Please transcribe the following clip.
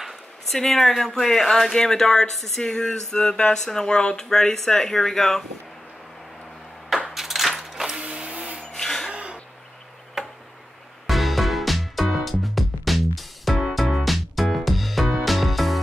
Sydney and I are gonna play a game of darts to see who's the best in the world. Ready, set, here we go.